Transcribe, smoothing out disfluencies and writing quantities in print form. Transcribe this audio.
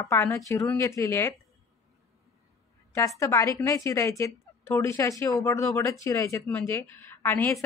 पानं चिरून घेतलेली आहेत. जास्त बारीक नाही चिरायचे, थोडीशी अशी ओबडधोबडच चिरायचेत म्हणजे. आणि हे.